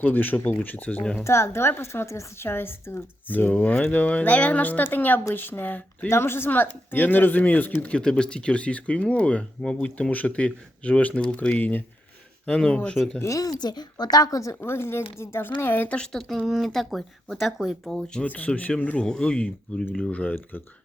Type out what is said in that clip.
Клади, що вийде з нього. Так, давай посмотрим сначала инструкцию. Давай, давай. давай, Наверное, что-то необычное. Потому что смотри. Я не розумію, скільки в тебе стільки російської мови, мабуть, тому що ти живеш не в Україні. А ну, Вот, що це? Видите, вот так вот выглядеть должны, а это что-то не такой. Вот такой получится. Ну, это совсем другое. Ой, приближает как.